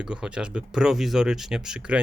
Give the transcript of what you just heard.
Go chociażby prowizorycznie przykręcić.